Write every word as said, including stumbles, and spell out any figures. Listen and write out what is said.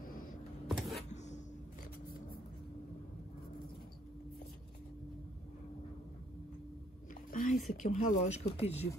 Ah, esse aqui é um relógio que eu pedi.